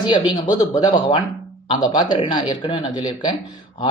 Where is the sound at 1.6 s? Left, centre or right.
Centre.